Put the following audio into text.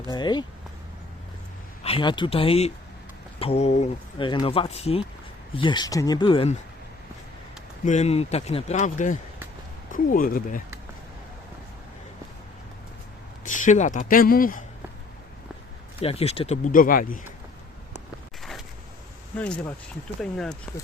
Dalej. A ja tutaj po renowacji jeszcze nie byłem. Byłem tak naprawdę, kurde, 3 lata temu, jak jeszcze to budowali. No i zobaczcie, tutaj na przykład.